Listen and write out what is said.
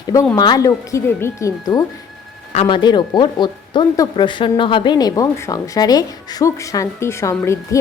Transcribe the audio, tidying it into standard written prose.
এবং মা লক্ষ্মী দেবী কিন্তু আমাদের ওপর অত্যন্ত প্রসন্ন হবেন এবং সংসারে সুখ, শান্তি, সমৃদ্ধি।